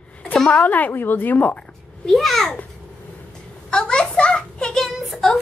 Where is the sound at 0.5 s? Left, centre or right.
Left.